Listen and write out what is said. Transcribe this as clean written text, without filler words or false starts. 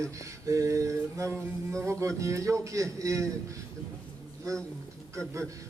Новогодние елки и как бы.